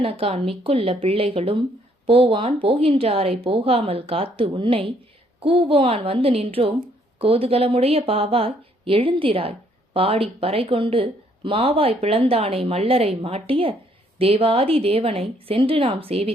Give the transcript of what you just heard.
கான் மிக்குள்ள பிள்ளைகளும் போவான் போகின்றாரை போகாமல் காத்து உன்னை கூவுவான் வந்து நின்றோம் கோதுகலமுடைய பாவாய் எழுந்திராய் பாடிப் பறை கொண்டு மாவாய் பிளந்தானை மல்லரை மாட்டிய தேவாதி தேவனை சென்று நாம் சேவி.